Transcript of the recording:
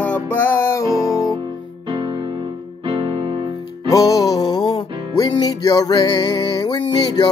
Baba, oh. Oh, we need your rain, we need your